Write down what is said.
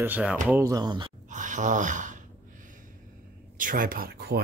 This out. Hold on. Aha. Tripod acquired.